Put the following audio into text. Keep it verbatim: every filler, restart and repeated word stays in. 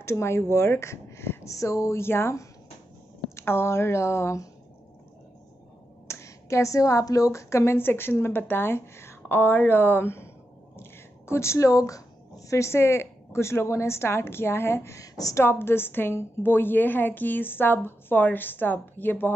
To my work. So yeah, और uh, कैसे हो आप लोग, कमेंट सेक्शन में बताएं। और uh, कुछ लोग फिर से कुछ लोगों ने स्टार्ट किया है stop this thing, वो ये है कि सब फॉर सब, ये बहुत।